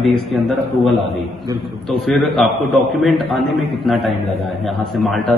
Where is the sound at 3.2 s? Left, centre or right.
Right.